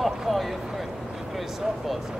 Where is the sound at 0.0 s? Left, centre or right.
Centre.